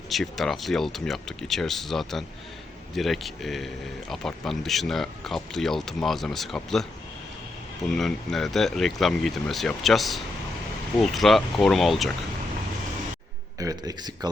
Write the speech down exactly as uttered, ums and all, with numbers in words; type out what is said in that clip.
Çift taraflı yalıtım yaptık. İçerisi zaten direkt e, apartmanın dışına kaplı, yalıtım malzemesi kaplı. Bunun önüne de reklam giydirmesi yapacağız. Ultra koruma olacak. Evet, eksik kalan.